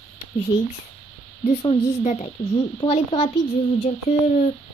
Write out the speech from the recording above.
GX, 210 d'attaque. Pour aller plus rapide, je vais vous dire que.